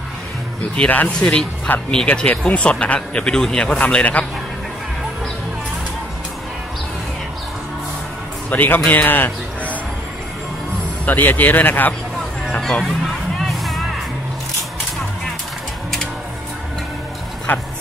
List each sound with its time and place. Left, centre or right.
0.7 s speech: left
2.1 s speech: centre
8.5 s a man's voice: left
11.1 s speech: left
12.4 s speech: centre
12.8 s music: centre
17.5 s speech: left